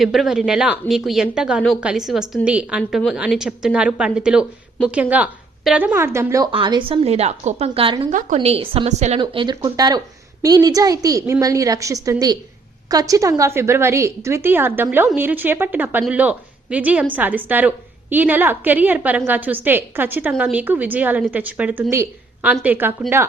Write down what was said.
ఫిబ్రవరి నెల మీకు ఎంతగానో కలిసి వస్తుంది అని చెప్తున్నారు పండితులు. ముఖ్యంగా ప్రథమార్థంలో ఆవేశం లేదా కోపం కారణంగా కొన్ని సమస్యలను ఎదుర్కొంటారు. మీ నిజాయితీ మిమ్మల్ని రక్షిస్తుంది. ఖచ్చితంగా ఫిబ్రవరి ద్వితీయార్థంలో మీరు చేపట్టిన పనుల్లో విజయం సాధిస్తారు. ఈ నెల కెరియర్ పరంగా చూస్తే ఖచ్చితంగా మీకు విజయాలను తెచ్చిపెడుతుంది. అంతేకాకుండా.